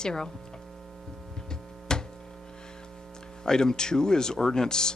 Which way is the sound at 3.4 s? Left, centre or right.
Left.